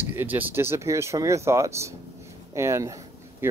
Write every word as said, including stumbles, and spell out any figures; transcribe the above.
It just disappears from your thoughts, and